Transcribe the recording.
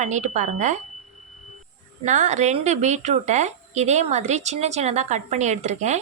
பண்ணிட்டு பாருங்கள். நான் 2 பீட்ரூட்டை இதே மாதிரி சின்ன சின்னதாக கட் பண்ணி எடுத்திருக்கேன்.